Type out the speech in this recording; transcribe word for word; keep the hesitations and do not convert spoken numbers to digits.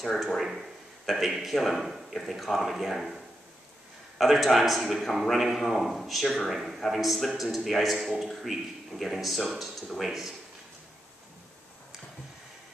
Territory that they'd kill him if they caught him again. Other times he would come running home, shivering, having slipped into the ice-cold creek and getting soaked to the waist.